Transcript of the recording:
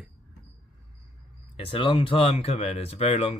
It's a long time coming, it's a very long